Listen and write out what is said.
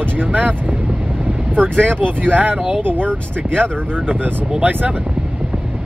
Of Matthew. For example, if you add all the words together, they're divisible by 7.